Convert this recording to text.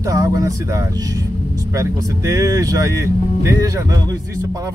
Água na cidade. Espero que você esteja aí. Esteja não, não existe a palavra.